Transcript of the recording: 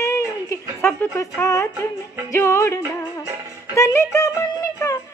उनकी सबको साथ में जोड़ना। तन का मन का।